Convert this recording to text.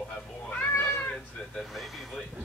We'll have more on another incident that may be linked.